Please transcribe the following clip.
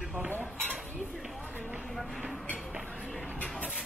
C'est pas bon? Oui, c'est bon, j'ai mangé.